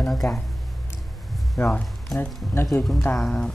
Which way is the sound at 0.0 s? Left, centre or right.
Centre.